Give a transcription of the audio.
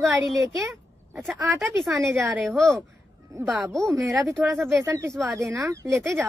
गाड़ी लेके? अच्छा, आटा पिसाने जा रहे हो? बाबू, मेरा भी थोड़ा सा बेसन पिसवा देना, लेते जाओ।